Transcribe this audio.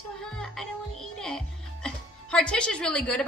Too hot, I don't want to eat it. Heartish is really good.